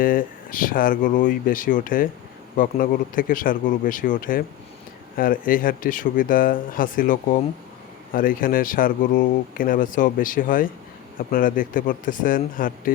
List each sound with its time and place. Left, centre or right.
0.0 s speech: left